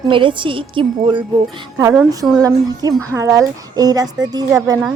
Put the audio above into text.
মেরেছি কি বলবো, কারণ শুনলাম নাকি ভাড়াল এই রাস্তা দিয়ে যাবে না।